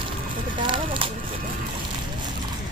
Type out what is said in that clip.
Kita بسوي كده.